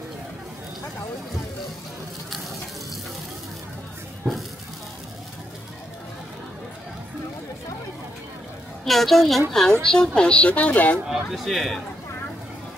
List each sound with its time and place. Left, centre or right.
8.8 s a woman's voice: centre; by 11.0 s left
11.1 s speech: centre
11.4 s a woman's voice: centre